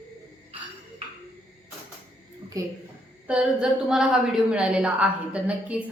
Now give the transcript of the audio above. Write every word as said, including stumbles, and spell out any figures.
Okay, तर जर तुम्हाला हा व्हिडिओ मिळालेला आहे तर नक्कीच.